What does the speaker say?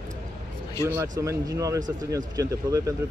Până la acest moment nici nu am reușit să strângem suficiente probe pentru